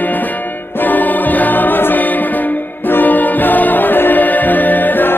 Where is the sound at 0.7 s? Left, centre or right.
Left.